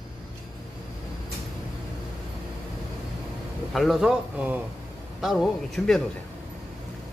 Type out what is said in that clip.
발라서 따로 준비해 놓으세요.